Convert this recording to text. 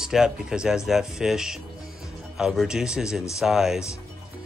Step, because as that fish reduces in size,